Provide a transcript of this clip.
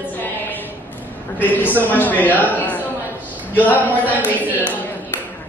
That's right. Thank you so much, Bea. Thank you so much. You'll have more time later. Seeing all of you.